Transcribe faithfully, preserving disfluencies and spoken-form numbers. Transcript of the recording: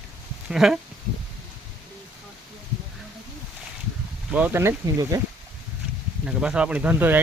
બહુ તો નથી ખીંધો કે ને કે પાછો આપણી ધંધો.